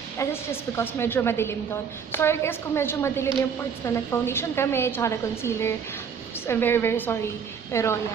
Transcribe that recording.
That is just because medyo madilim doon. Sorry guys kung medyo madilim yung parts na nag-foundation kami, tsaka nag-concealer. I'm very, very sorry. Pero yeah.